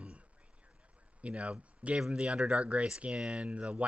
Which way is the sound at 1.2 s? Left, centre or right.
Right.